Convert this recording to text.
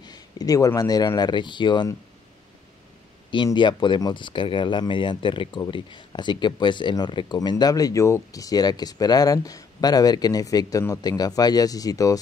Y de igual manera en la región India podemos descargarla mediante Recovery. Así que pues en lo recomendable yo quisiera que esperaran para ver que en efecto no tenga fallas y si todo.